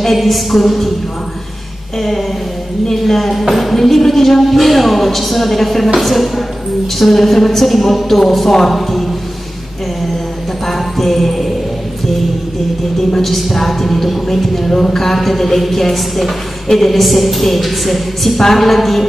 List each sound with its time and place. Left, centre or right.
0.0 s a woman's voice: centre
2.0 s a woman's voice: centre
10.7 s a sound: centre
13.1 s a woman's voice: centre
14.7 s a sound: centre
15.0 s a woman's voice: centre